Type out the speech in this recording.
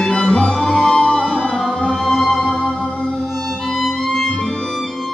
La mar.